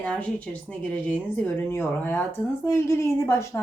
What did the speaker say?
Enerji içerisine gireceğiniz görünüyor. Hayatınızla ilgili yeni başlangıç.